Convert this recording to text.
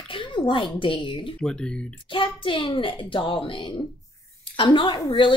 I kind of like dude. What dude? Captain Dahlman. I'm not really